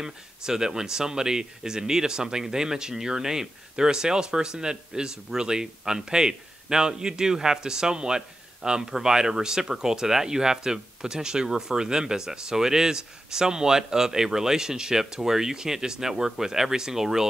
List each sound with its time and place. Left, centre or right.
0.0 s speech: centre